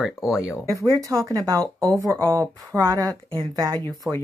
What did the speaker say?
Oil. If we're talking about overall product and value for